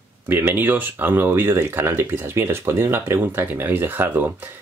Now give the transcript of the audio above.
Bienvenidos a un nuevo vídeo del canal de Piezas. Bien, respondiendo a una pregunta que me habéis dejado.